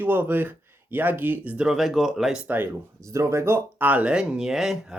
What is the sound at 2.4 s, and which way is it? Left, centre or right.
Speech, right.